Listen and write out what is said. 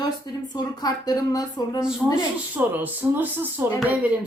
Göstereyim soru kartlarımla sorularınızı direkt. Sonsuz soru, sınırsız soru Evet. Devrim.